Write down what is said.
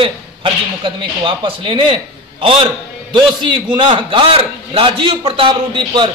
फर्जी मुकदमे को वापस लेने और दोषी गुनाहगार राजीव प्रताप रूडी पर।